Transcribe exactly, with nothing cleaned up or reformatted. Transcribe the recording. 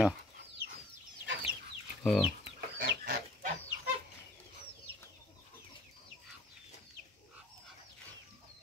Ó. Ó.